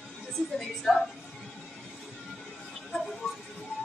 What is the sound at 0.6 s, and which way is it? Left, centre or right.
Speech, centre.